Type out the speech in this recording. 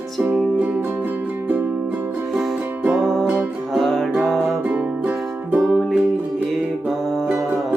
পথ হারাবো বলে।